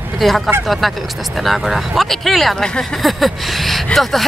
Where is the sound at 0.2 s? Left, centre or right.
Centre.